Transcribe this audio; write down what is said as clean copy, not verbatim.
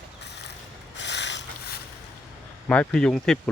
ไม้พยุงที่ป